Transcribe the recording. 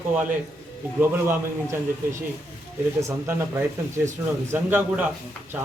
ఈ global warming నుంచి అని చెప్పేసి ఏదైతే సంతాన ప్రయత్నం చేస్తున్నాడో నిజంగా కూడా.